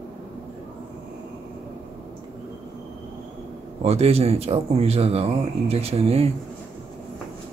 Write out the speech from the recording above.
Adhesion이 조금 있어서 injection이.